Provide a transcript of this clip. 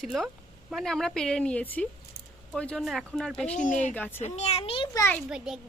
ছিল, মানে আমরা পেরে নিয়েছি, ওই জন্য এখন আর বেশি নেই গাছে। আমি বলবো।